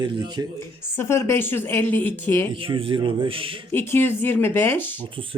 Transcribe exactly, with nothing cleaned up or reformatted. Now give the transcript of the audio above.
elli iki sıfır beş yüz elli iki iki yüz yirmi beş iki yüz yirmi beş otuz.